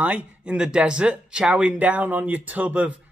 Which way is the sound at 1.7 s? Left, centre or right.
Right.